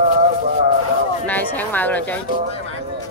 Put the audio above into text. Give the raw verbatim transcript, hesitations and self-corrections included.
Nay sáng mơ là cho chú.